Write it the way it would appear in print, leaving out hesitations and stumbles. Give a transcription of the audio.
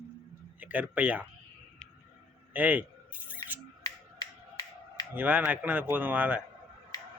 கருப்பையா, ஏய் இங்கே வா, நக்குனது போதும் வாழை.